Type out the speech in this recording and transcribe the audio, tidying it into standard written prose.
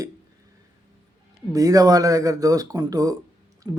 బీద వాళ్ళ దగ్గర దోసుకుంటూ.